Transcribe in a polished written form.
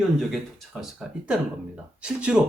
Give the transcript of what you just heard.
면적에 도착할 수가 있다는 겁니다. 실제로.